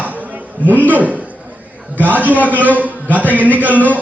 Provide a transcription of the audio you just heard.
ముందు గాజువాకలో గత ఎన్నికల్లో.